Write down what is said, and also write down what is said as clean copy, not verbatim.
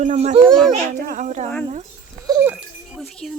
ನಮ್ಮ ಅತ್ತೆ ಅವರ ಅಮ್ಮ.